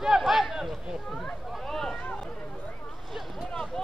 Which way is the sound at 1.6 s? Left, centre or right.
Centre.